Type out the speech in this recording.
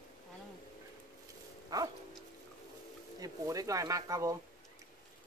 เอา จิ้มปูเล็กน้อยมากครับผม